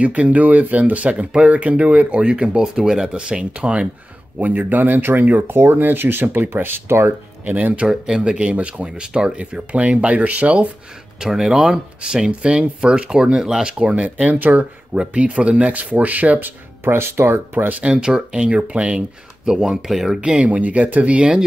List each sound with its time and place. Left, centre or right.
0.0 s speech: right
2.6 s speech: centre
4.4 s speech: right
7.4 s speech: right
7.8 s speech: centre
11.1 s speech: centre; by 16.9 s right
16.9 s speech: right
17.8 s speech: centre
20.2 s speech: centre
20.4 s speech: right